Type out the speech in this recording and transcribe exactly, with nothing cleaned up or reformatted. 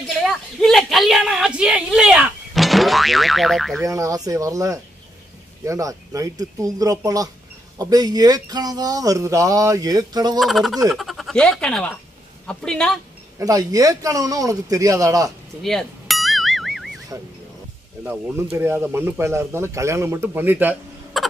இல்லையா? இல்ல கல்யாணம் ஆசையே இல்லையா? எனக்காடா கல்யாண ஆசை வரல. ஏண்டா நைட்டு தூங்குறப்பெல்லாம் அப்படியே ஏக்கனவா வருதுடா, ஏக்கனவா வருது. ஏக்கனவா அப்படின்னா? ஏண்டா ஏக்கனவுன்னா உனக்கு தெரியாதாடா? தெரியாது. ஐயோ, ஏண்டா ஒண்ணும் தெரியாத மண்ணு பயலா இருந்தாலும் கல்யாணம் மட்டும் பண்ணிட்ட.